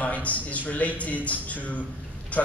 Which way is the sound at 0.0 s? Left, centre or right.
Left.